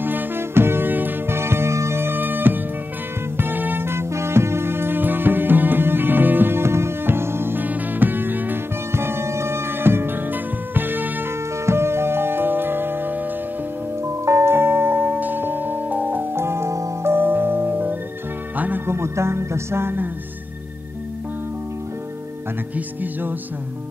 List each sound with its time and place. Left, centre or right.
0.0 s music: right
8.9 s music: right
11.6 s music: right
14.0 s music: right
16.3 s music: right
17.1 s music: right
18.9 s music: right